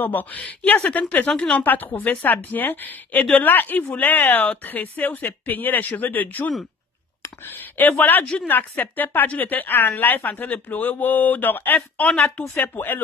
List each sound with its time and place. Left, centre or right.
0.0 s a woman's voice: left
1.3 s a woman's voice: centre
2.0 s a woman's voice: left
8.0 s a woman's voice: left